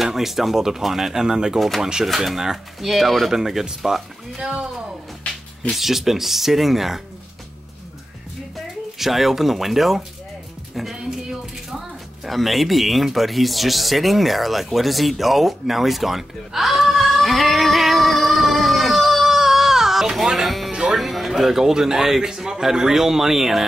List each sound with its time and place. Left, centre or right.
0.0 s speech: centre
5.7 s speech: centre
8.9 s speech: centre
10.7 s a sound: centre
20.7 s music: centre
21.0 s speech: centre